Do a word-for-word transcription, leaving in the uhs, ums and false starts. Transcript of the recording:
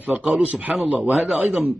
فقالوا سبحان الله. وهذا أيضا.